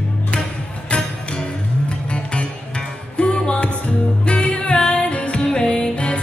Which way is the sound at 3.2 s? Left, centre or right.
Left.